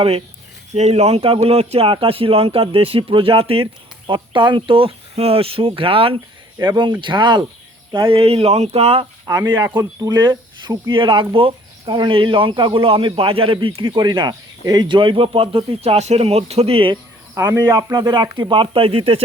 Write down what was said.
এই লঙ্কাগুলো হচ্ছে আকাশি লঙ্কা, দেশি প্রজাতির, অত্যন্ত সুঘ্রাণ এবং ঝাল। তাই এই লঙ্কা আমি এখন তুলে শুকিয়ে রাখবো, কারণ এই লঙ্কাগুলো আমি বাজারে বিক্রি করি না। এই জৈব পদ্ধতি চাষের মধ্য দিয়ে আমি আপনাদের একটি বার্তায় দিতে চাই।